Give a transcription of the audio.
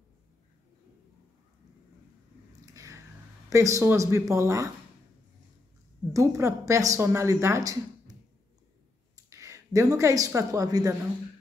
Pessoas bipolar, dupla personalidade. Deus não quer isso para a tua vida, não.